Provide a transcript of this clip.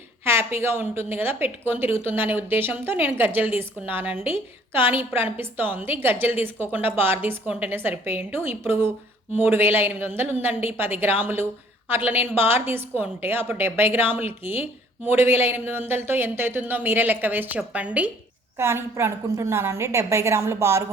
హ్యాపీగా ఉంటుంది కదా, పెట్టుకొని తిరుగుతుంది అనే ఉద్దేశంతో నేను గజ్జెలు తీసుకున్నానండి. కానీ ఇప్పుడు అనిపిస్తోంది గజ్జెలు తీసుకోకుండా బార్ తీసుకుంటేనే సరిపోయిండు. ఇప్పుడు 3800 ఉందండి 10 గ్రాములు. అట్లా నేను బార్ తీసుకుంటే అప్పుడు 70 గ్రాములకి 3800తో ఎంత అవుతుందో మీరే లెక్క వేసి చెప్పండి. కానీ ఇప్పుడు అనుకుంటున్నానండి 70 గ్రాములు బారు.